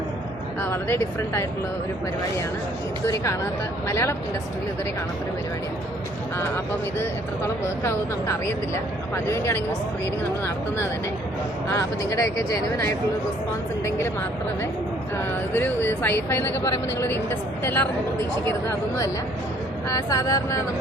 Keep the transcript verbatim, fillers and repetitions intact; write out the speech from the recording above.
ആ, വളരെ ഡിഫറെന്റ് ആയിട്ടുള്ള ഒരു പരിപാടിയാണ്. ഇതുവരെ കാണാത്ത, മലയാളം ഇൻഡസ്ട്രിയിൽ ഇതുവരെ കാണാത്തൊരു പരിപാടിയാണ്. ആ, അപ്പം ഇത് എത്രത്തോളം വർക്ക് ആവുമെന്ന് നമുക്ക് അറിയത്തില്ല. അപ്പം അതിനുവേണ്ടിയാണ് ഇങ്ങനെ സ്ക്രീനിങ് നമ്മൾ നടത്തുന്നത് തന്നെ. ആ, അപ്പം നിങ്ങളുടെയൊക്കെ ജെനുവൻ ആയിട്ടുള്ള റെസ്പോൺസ് ഉണ്ടെങ്കിൽ മാത്രമേ, ആ, ഇതൊരു സൈഫൈ എന്നൊക്കെ പറയുമ്പോൾ നിങ്ങളൊരു ഇന്റർസ്റ്റെല്ലാർ ഒന്നും പ്രതീക്ഷിക്കരുത്, അതൊന്നുമല്ല. ആ, സാധാരണ നമ്മൾ.